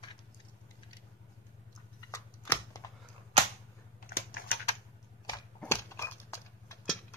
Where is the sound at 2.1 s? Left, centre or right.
Centre.